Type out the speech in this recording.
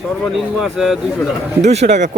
সর্বনিম্ন আছে 200 টাকা। 200 টাকা।